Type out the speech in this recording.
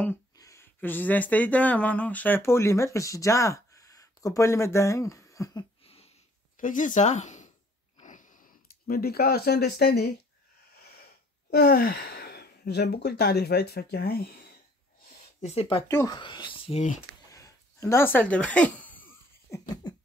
Puis je les ai installés dans mon nom. Je savais pas où les mettre. Puis je me suis dit, ah, pourquoi pas les mettre dans même? Fait que c'est ça. Mes décorations de cette année. J'aime beaucoup le temps des fêtes. Fait que, hein, et c'est pas tout. C'est dans la salle de bain.